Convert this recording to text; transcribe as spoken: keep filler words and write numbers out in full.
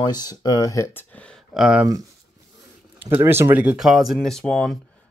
Nice uh, hit. Um, but there is some really good cards in this one.